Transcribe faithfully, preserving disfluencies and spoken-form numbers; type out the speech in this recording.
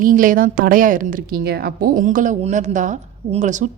நீங்களே தான் தடையாக இருந்திருக்கீங்க. அப்போது உங்களை உணர்ந்தால் உங்களை சுற்றி.